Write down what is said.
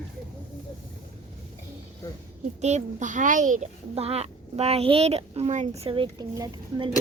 इथे बाहेर माणसं वेटिंगला थांबले.